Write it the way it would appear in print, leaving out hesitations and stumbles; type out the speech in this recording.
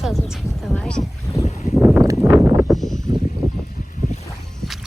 Salıncak da var.